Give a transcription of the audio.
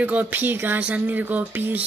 To go pee, guys. I need to go pee.